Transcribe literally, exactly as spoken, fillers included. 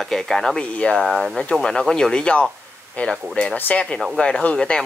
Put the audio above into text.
Kể cả nó bị, nói chung là nó có nhiều lý do, hay là củ đề nó xét thì nó cũng gây ra hư cái tem.